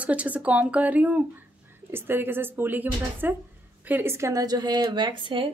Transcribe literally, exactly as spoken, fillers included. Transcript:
उसको अच्छे से कॉम कर रही हूँ इस तरीके से स्पूली की मदद से। फिर इसके अंदर जो है वैक्स है।